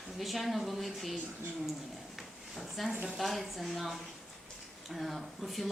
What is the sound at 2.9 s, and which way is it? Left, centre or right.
Speech, centre.